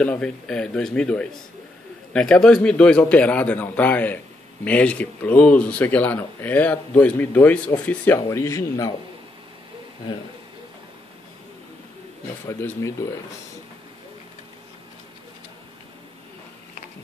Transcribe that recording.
2002. Não é que é a 2002 alterada não, tá? É Magic Plus, não sei o que lá não. É a 2002 oficial, original. É. Meu foi 2002.